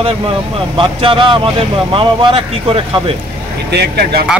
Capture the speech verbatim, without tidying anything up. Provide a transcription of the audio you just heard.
আমাদের বাচ্চারা, আমাদের মা বাবারা কি করে খাবে? এতে একটা।